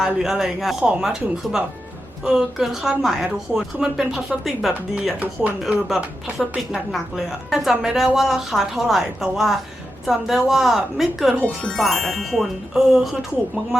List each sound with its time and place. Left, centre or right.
0.0 s a woman's voice: centre
5.2 s speech: right
6.7 s a woman's voice: centre